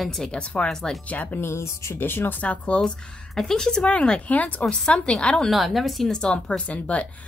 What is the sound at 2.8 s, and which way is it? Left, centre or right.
Speech, centre.